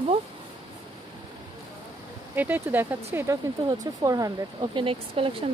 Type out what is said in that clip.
এটা একটু দেখাচ্ছি, এটাও কিন্তু হচ্ছে 400। ওকে, নেক্সট কালেকশন।